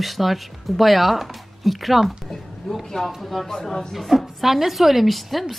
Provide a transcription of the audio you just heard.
Bu bayağı ikram. Yok ya, o kadar pis değil. Sen ne söylemiştin?